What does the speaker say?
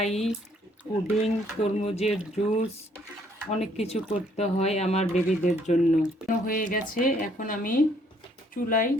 Pudding, তরমুজের juice, অনেক কিছু করতে হয় আমার বেবিদের জন্য। হয়ে গেছে, এখন আমি চুলায়।